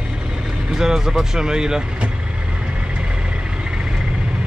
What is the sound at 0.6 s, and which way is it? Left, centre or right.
Speech, centre.